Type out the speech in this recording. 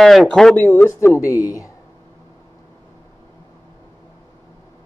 Colby Listenbee.